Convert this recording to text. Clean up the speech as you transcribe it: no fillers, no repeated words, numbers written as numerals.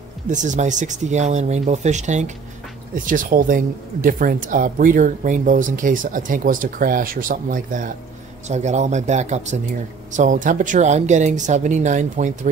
This is my 60-gallon rainbowfish tank. It's just holding different breeder rainbows in case a tank was to crash or something like that. So I've got all my backups in here. So temperature, I'm getting 79.3.